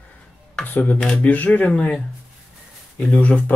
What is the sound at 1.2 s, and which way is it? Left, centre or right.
Speech, left.